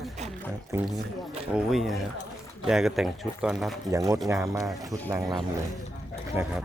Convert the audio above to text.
ครับถึงโอ้ยนะครับยายก็แต่งชุดต้อนรับอย่างงดงามมากชุดนางรำเลย นะครับ